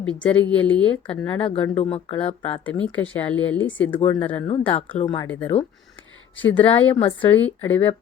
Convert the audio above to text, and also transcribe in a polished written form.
ಬಿಜ್ಜರಗಿಯಲ್ಲಿಯೇ ಕನ್ನಡ ಗಂಡು ಮಕ್ಕಳ ಪ್ರಾಥಮಿಕ ಶಾಲೆಯಲ್ಲಿ ಸಿದ್ಧಗೊಂಡರನ್ನು ದಾಖಲು ಮಾಡಿದರು. ಸಿದ್ದರಾಯ ಮಸಳಿ ಅಡಿವೆಪ್ಪ.